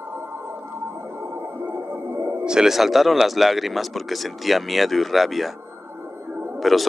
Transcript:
Se le saltaron las lágrimas porque sentía miedo y rabia, pero